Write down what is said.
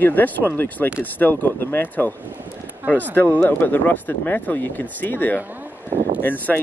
Here, this one looks like it's still got the metal, or it's still a little bit of the rusted metal you can see there inside.